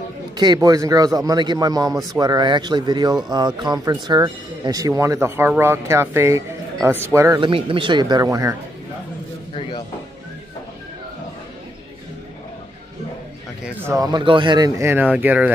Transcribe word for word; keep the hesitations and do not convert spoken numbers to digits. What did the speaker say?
Okay, boys and girls, I'm gonna get my mom a sweater. I actually video uh, conferenced her, and she wanted the Hard Rock Cafe uh, sweater. Let me let me show you a better one here. Here you go. Okay, so I'm gonna go ahead and, and uh, get her that.